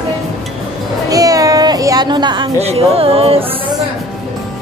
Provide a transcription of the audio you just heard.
Here, iano na ang Okay, go, go. shoes.